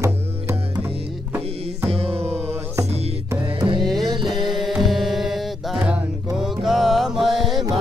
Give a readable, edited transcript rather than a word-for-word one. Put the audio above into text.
धानको कमाइमा।